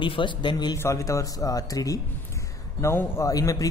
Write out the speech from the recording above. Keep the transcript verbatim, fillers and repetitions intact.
First, then we'll solve with our uh, three D. Now uh, in my previous